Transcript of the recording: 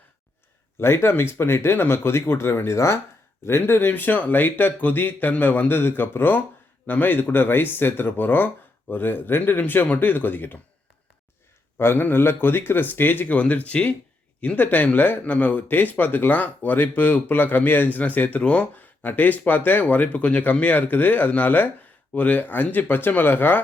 லைட்டாக மிக்ஸ் பண்ணிவிட்டு நம்ம கொதிக்க விட்டுற வேண்டியதான். 2 நிமிஷம் லைட்டாக கொதி தன்மை வந்ததுக்கப்புறம் நம்ம இது கூட ரைஸ் சேர்த்துட போகிறோம். ஒரு 2 நிமிஷம் மட்டும் இது கொதிக்கட்டும். பாருங்கள், நல்லா கொதிக்கிற ஸ்டேஜுக்கு வந்துடுச்சு. இந்த டைமில் நம்ம டேஸ்ட் பார்த்துக்கலாம். உரைப்பு உப்புலாம் கம்மியாக இருந்துச்சுன்னா சேர்த்துருவோம். நான் டேஸ்ட் பார்த்தேன், உரைப்பு கொஞ்சம் கம்மியாக இருக்குது. அதனால ஒரு 5 பச்சை மிளகாய்.